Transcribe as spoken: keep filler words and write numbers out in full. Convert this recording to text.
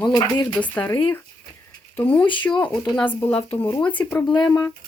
Молодих до старих. Тому що от у нас була в тому році проблема.